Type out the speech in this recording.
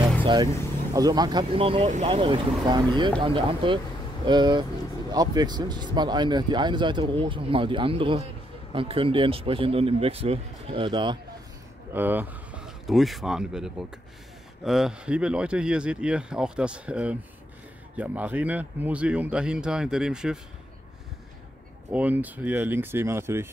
Zeigen. Also man kann immer nur in eine Richtung fahren hier an der Ampel, abwechselnd. Ist mal die eine Seite rot, mal die andere. Dann können die entsprechend dann im Wechsel da durchfahren über die Brücke. Liebe Leute, hier seht ihr auch das ja, Marinemuseum dahinter, hinter dem Schiff. Und hier links sehen wir natürlich